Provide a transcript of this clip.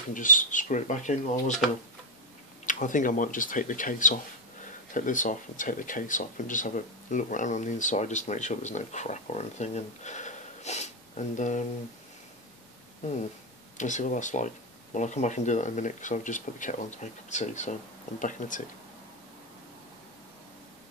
And just screw it back in. I think I might just take the case off, take this off and take the case off and just have a look around on the inside just to make sure there's no crap or anything, and let's see what that's like. Well, I'll come back and do that in a minute because I've just put the kettle on to make a cup of tea, so I'm back in a tick.